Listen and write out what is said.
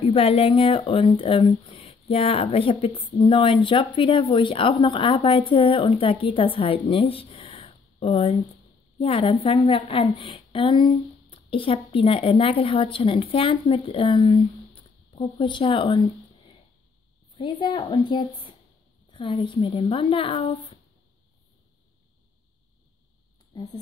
Überlänge und ja, aber ich habe jetzt einen neuen Job wieder, wo ich auch noch arbeite und da geht das halt nicht. Und ja, dann fangen wir an. Ich habe die Nagelhaut schon entfernt mit ProPusher und Fräser und jetzt trage ich mir den Bonder auf. Das ist